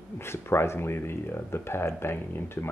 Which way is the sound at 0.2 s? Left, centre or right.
Left.